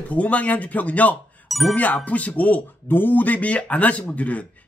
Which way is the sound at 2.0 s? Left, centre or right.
Left.